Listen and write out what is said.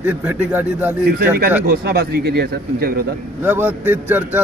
भेटीगाठी झाली. शिवसैनिकांनी घोषणाबाजी केली आहे सर तुमच्या विरोधात. व्यवस्थित चर्चा.